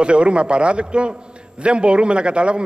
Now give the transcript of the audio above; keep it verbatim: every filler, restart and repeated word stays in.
Το θεωρούμε απαράδεκτο. Δεν μπορούμε να καταλάβουμε.